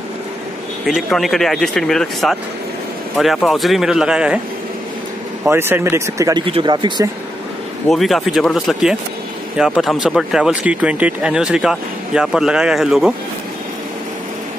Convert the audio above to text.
Electronically adjusted mirror के साथ, और यहाँ पर ऑक्सिलरी मिरर लगाया गया है। और इस साइड में देख सकते हैं गाड़ी की जो ग्राफिक्स है वो भी काफ़ी ज़बरदस्त लगती है। यहाँ पर हमसफ़र ट्रैवल्स की 28 एनिवर्सरी का यहाँ पर लगाया गया है लोगो।